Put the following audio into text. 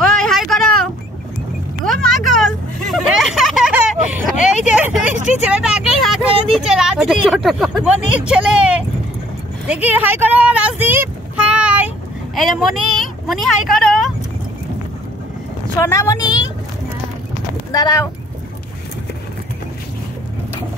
ওই হাই করো। ও মা গো, এই যে মিষ্টি ছেলেটা আগেই হাই করে দিয়েছে। রাজদীপ মনির ছেলে, দেখি হাই করো রাজদীপ, হাই। এই যে মনি, মনি হাই করো। সোনামণি দাঁড়াও।